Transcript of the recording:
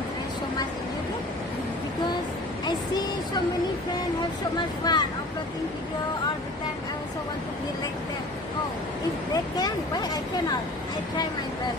So much in YouTube because I see so many friends have so much fun uploading video all the time. I also want to be like them. Oh, if they can, why I cannot? I try my best.